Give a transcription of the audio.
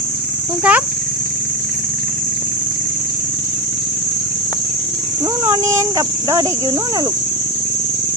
ลุงครับ นู่นนอนเนนกับดอเด็กอยู่นู่นนะลูก